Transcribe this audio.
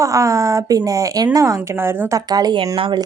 പിന്നെ എണ്ണ വാങ്ങിക്കണമായിരുന്നു, തക്കാളി എണ്ണ,